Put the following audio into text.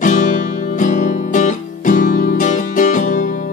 (no speech)